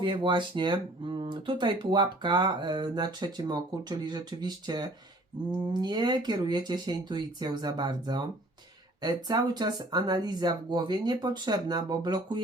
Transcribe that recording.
Właśnie tutaj pułapka na trzecim oku, czyli rzeczywiście nie kierujecie się intuicją za bardzo. Cały czas analiza w głowie niepotrzebna, bo blokuje.